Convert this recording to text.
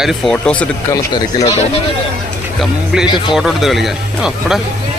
Photos എടുക്കാനുള്ള തിരക്കിലോട്ടോ, complete photo എടുത്ത് കളിക്കാൻ. ആ ഇവിടെ.